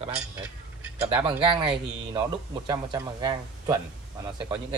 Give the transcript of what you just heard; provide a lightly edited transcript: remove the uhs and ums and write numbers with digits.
Các bác thấy cặp đá bằng gang này thì nó đúc 100% bằng gang chuẩn và nó sẽ có những cái.